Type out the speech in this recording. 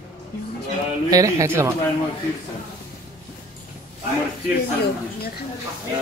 还有呢？还有什么？有，你要看。